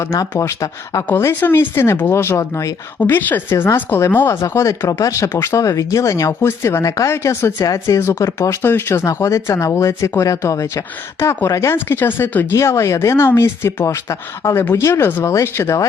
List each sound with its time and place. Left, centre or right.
0.0 s speech: left
1.2 s speech: left
3.0 s a woman's voice: left
4.4 s speech: left
6.4 s speech: left
6.8 s speech: left
7.6 s speech: left
7.9 s speech: left
8.6 s speech: left
12.5 s speech: left